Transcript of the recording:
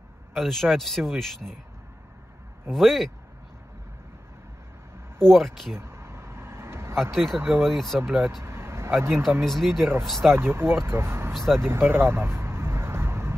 Решает Всевышний. Вы орки, а ты, как говорится, блядь, один там из лидеров в стаде орков, в стаде баранов.